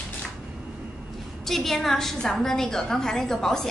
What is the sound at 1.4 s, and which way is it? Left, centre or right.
A woman's voice, centre.